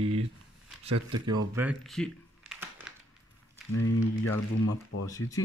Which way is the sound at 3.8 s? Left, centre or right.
Left.